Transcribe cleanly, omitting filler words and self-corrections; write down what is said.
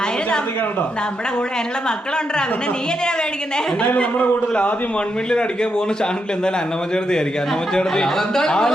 കേട്ടോ. നമ്മുടെ കൂടെ അതിനുള്ള മക്കളുണ്ടാ, പിന്നെ നീ എന്തിനാ മേടിക്കുന്നേ? എന്തായാലും നമ്മുടെ കൂട്ടത്തിൽ ആദ്യം 1 മില്യൺ അടിക്കാൻ പോകുന്ന ചാനൽ എന്തായാലും അന്നമ്മച്ചേടത്തി ആയിരിക്കും. അന്നമ്മച്ചേടത്തി. അതെന്തായാലും.